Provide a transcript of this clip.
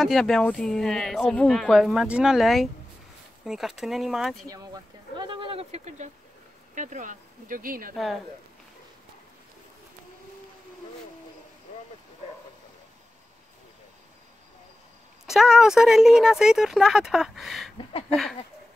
Ne abbiamo avuti ovunque, immagina lei con i cartoni animati. Vediamo qualche. Guarda, guarda che fiocco già. Che ha trovato? Un giochino. Ciao sorellina, sei tornata!